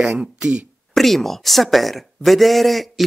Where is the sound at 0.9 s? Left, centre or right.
Centre.